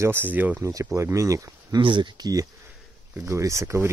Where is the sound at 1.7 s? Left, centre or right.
Right.